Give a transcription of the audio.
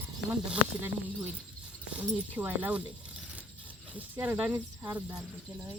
म्हणलं बशीला नाही होईल, पण हे ठेवायला लावलंय. ते शेरडानेच अर्धा अर्ध केलं.